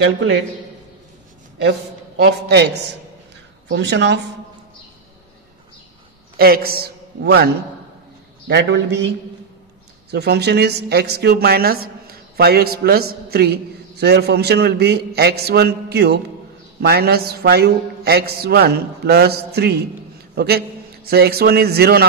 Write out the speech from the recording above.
Calculate f of x, function of x1, that will be, so function is x cube minus 5x plus 3. So your function will be x1 cube minus 5x1 plus 3. Okay, so x1 is 0 now.